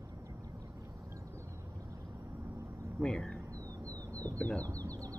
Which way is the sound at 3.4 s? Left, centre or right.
Right.